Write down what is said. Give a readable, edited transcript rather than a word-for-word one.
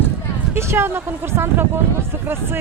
І ще одна конкурсантка конкурсу краси.